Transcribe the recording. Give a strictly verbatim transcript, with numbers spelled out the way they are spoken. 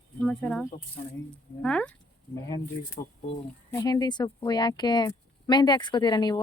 ಸಮಾಚಾರ? ಹಾಂ. ಮೆಹಂದಿ ಸೊಪ್ಪು. ಮೆಹಂದಿ ಸೊಪ್ಪು ಯಾಕೆ? ಮೆಹಂದಿ ಹಾಕ್ಸ್ಕೋತೀರಾ ನೀವು?